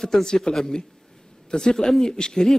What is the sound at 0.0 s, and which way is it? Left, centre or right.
A man's voice, centre.